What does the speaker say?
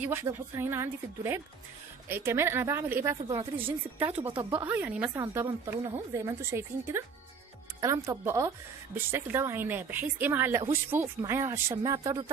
واحدة بحطها هنا عندي في الدولاب. كمان أنا بعمل إيه بقى في البناطيل الجينز بتاعته؟ بطبقها، يعني مثلا ده بنطلون اهو زي ما أنتم شايفين كده، أنا مطبقاه بالشكل ده وعيناه بحيث إيه ما علقهوش فوق معايا على الشماعه بتاعته.